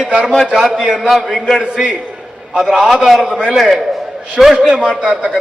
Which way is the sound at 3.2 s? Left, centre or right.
Centre.